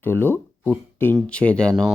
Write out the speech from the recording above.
పుట్టించెదను.